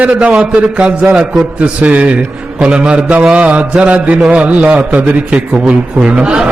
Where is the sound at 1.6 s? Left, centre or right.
Right.